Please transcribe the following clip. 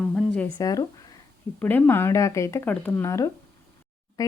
చేశారు. ఇప్పుడే మామిడాకు అయితే కడుతున్నారు.